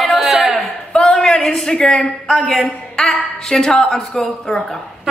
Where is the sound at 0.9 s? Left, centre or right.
Centre.